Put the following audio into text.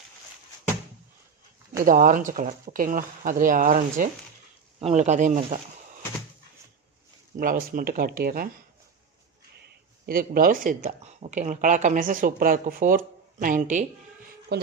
இது orange colour. ஓகேங்களா? அதுலேயே ஆரஞ்சு உங்களுக்கு அதே மாதிரி தான். ப்ளவுஸ் மட்டும் காட்டிடுறேன். இதுக்கு ப்ளவுஸ் இதுதான். ஓகேங்களா? கலர் காம்பினேஷன் சூப்பராக இருக்குது. 490. கொஞ்சம்.